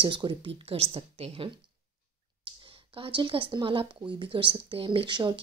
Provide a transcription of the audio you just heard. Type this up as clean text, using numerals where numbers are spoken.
से उसको रिपीट कर सकते हैं। काजल का इस्तेमाल आप कोई भी कर सकते हैं। मेक श्योर कि